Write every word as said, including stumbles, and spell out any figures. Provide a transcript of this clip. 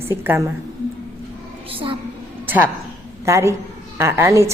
સિક્કામાં? સાપ. છાપ. તારી આ આની.